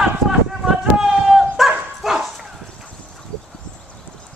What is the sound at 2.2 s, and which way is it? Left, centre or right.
Bow-wow, centre.